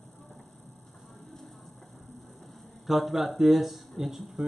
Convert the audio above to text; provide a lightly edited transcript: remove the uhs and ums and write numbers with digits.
Talked about this, entrance.